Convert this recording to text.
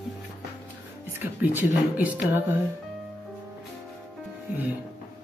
इसका पीछे का लुक इस तरह का है। ये।